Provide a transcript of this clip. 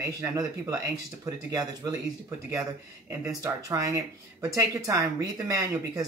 I know that people are anxious to put it together. It's really easy to put together and then start trying it. But take your time, read the manual, because